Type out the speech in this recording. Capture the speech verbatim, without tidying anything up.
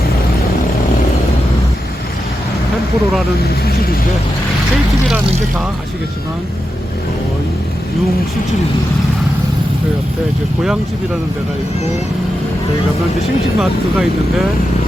템포로라는 술집인데 케이티비라는 게 다 아시겠지만 어, 유흥 술집입니다. 그 옆에 이제 고향집이라는 데가 있고 저기 가면 이제 싱싱마트가 있는데.